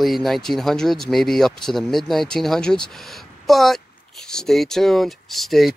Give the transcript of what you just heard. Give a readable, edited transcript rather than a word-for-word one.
1900s, maybe up to the mid 1900s. But stay tuned, stay